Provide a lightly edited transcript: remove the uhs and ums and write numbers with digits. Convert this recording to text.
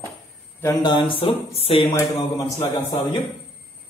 രണ്ട് ആൻസറും സെയിം ആയിട്ട് നമുക്ക് മനസ്സിലാക്കാൻ സാധിക്കും.